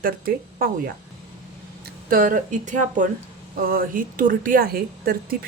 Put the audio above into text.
तर ते पाहूया. तर इथे आपण ही तुरटी आहे तर ती.